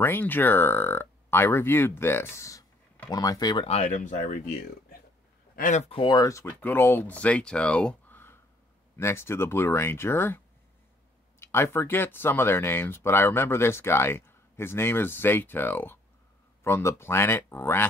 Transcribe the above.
Ranger. I reviewed this. One of my favorite items I reviewed. And of course, with good old Zayto next to the Blue Ranger. I forget some of their names, but I remember this guy. His name is Zayto from the planet